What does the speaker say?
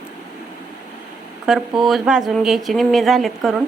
खरपूस भाजून घ्यायची, निम्मे झालेत करून.